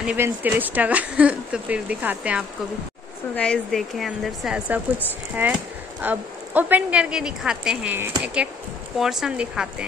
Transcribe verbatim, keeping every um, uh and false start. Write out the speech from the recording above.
Ben तीस टका। तो फिर दिखाते हैं आपको भी। सो गाइस देखें अंदर से ऐसा कुछ है। अब ओपन करके दिखाते हैं, एक एक पोर्शन दिखाते हैं।